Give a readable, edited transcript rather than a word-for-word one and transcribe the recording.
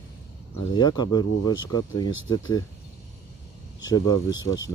Ale jaka berłóweczka, to niestety trzeba wysłać na